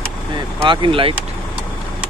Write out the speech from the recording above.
මේ parking light.